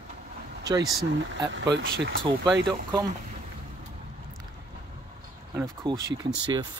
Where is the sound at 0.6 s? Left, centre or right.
Centre.